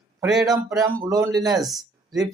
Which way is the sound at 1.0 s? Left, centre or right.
Centre.